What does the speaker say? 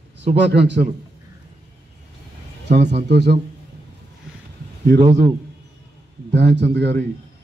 శుభాకాంక్షలు. చాలా సంతోషం. ఈరోజు ధ్యాన్ చంద్ గారి